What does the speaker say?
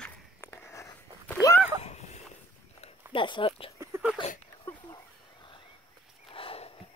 Yeah. That sucked.